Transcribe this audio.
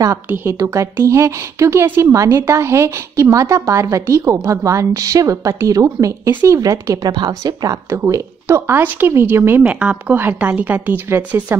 प्राप्ति हेतु करती हैं, क्योंकि ऐसी मान्यता है कि माता पार्वती को भगवान शिव पति रूप में इसी व्रत के प्रभाव से प्राप्त हुए। तो आज के वीडियो में मैं आपको हरतालिका तीज व्रत से